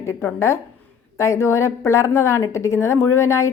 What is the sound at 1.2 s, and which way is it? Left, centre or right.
A woman's voice, left.